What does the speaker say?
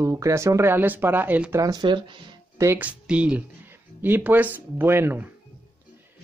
Creación real es para el transfer textil. Y pues bueno.